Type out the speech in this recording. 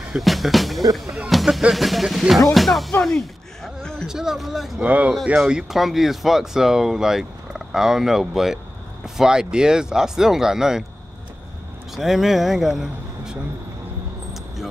Yo, it's not funny. Chill out, relax. Well, yo, you clumsy as fuck, so like, I don't know, but for ideas, I still don't got nothing. Same here, I ain't got nothing.